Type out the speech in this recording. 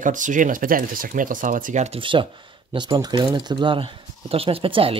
Kartais užeina specialiai tiesiog mėto savo atsigert ir vsio. Nesuprantu, kodėl jinai taip daro. Bet ta prasme specialiai.